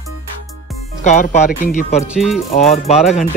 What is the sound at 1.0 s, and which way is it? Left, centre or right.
Speech, centre.